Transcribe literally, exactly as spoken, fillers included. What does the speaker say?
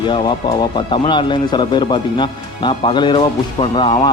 வாப்பா வாப்பா. தமிழ்நாட்டிலேருந்து சில பேர் பார்த்தீங்கன்னா நான் பகலிரவாக புஷ் பண்ணுறேன், அவன்.